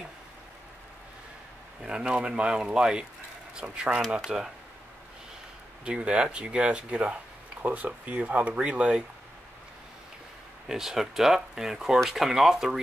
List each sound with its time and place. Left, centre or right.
1.8 s speech: centre
5.9 s speech: centre
10.7 s speech: centre